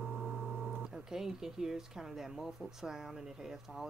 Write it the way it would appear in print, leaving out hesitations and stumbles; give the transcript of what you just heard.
Okay, you can hear it's kind of that muffled sound, and it has all